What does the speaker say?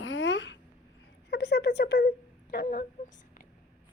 Sabar, sabar, sabar. No, no, no.